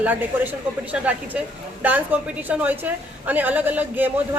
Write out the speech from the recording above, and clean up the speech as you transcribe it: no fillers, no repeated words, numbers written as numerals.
Decoration competition રાખી છે, dance competition હોય છે અને અલગ અલગ ગેમો દ્વારા.